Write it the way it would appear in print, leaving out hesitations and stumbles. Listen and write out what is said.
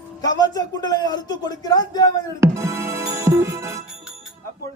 கவச குண்டலை அறுத்து கொடுக்கிறான் தேவன். அப்பொழுது.